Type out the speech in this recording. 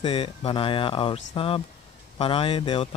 से बनाया और सब पराये देवता।